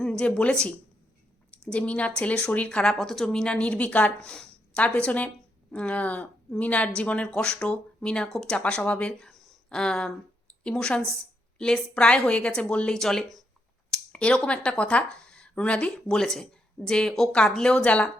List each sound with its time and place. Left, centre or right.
0.0 s speech: centre
9.1 s a sound: centre
9.6 s speech: centre